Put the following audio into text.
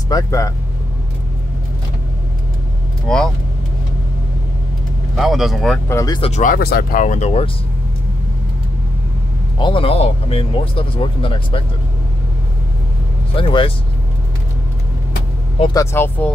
Expect that. Well, that one doesn't work, but at least the driver's side power window works. All in all, I mean, more stuff is working than I expected. So anyways, hope that's helpful.